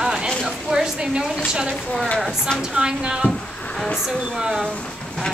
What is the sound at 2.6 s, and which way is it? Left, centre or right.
A woman's voice, centre.